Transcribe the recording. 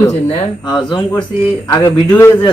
হ্যাঁ, জুম করছি আগে ভিডিও যে।